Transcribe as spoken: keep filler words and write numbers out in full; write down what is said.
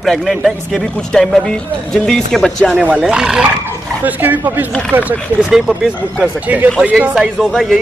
Pregnant है, इसके भी कुछ टाइम में भी जल्दी इसके बच्चे आने वाले हैं। ठीक है, तो इसके भी पपीज बुक कर सकते हैं। इसके भी पपीज बुक कर सकते हैं। और यही साइज होगा, यही।